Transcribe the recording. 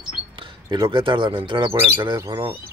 Y lo que tarda en entrar a por el teléfono.